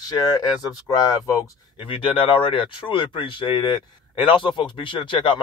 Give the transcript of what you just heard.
Share, and subscribe, folks. If you did not already, I truly appreciate it. And also, folks, be sure to check out my